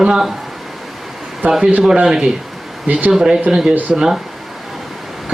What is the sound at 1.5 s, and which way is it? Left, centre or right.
Speech, right.